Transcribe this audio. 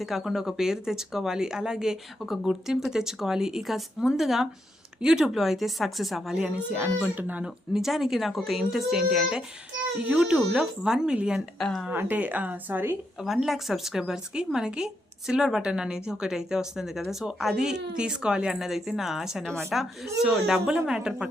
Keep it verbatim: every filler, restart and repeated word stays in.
కాకుండా ఒక పేరు తెచ్చుకోవాలి, అలాగే ఒక గుర్తింపు తెచ్చుకోవాలి. ఇక ముందుగా యూట్యూబ్లో అయితే సక్సెస్ అవ్వాలి అనేసి అనుకుంటున్నాను. నిజానికి నాకు ఒక ఇంట్రెస్ట్ ఏంటి అంటే యూట్యూబ్లో వన్ మిలియన్ అంటే సారీ వన్ ల్యాక్ సబ్స్క్రైబర్స్కి మనకి సిల్వర్ బటన్ అనేది ఒకటైతే వస్తుంది కదా, సో అది తీసుకోవాలి అన్నదైతే నా ఆశ అన్నమాట. సో డబ్బుల మ్యాటర్.